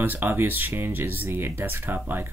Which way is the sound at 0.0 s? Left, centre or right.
Right.